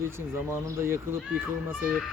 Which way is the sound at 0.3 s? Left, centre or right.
Right.